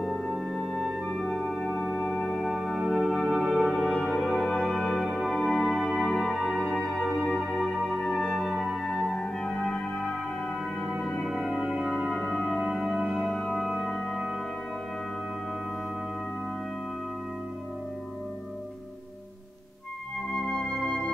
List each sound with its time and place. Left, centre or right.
0.1 s music: centre
2.4 s music: centre
7.2 s music: centre
8.0 s music: centre
8.7 s music: centre
20.3 s music: centre